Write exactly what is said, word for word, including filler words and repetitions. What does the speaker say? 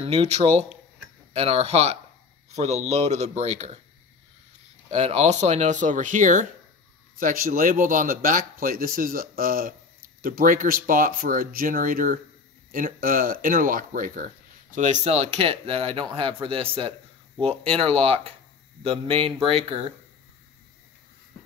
Neutral and our hot for the load of the breaker. And also I notice over here, it's actually labeled on the back plate. This is uh, the breaker spot for a generator inter, uh, interlock breaker. So they sell a kit that I don't have for this that will interlock the main breaker.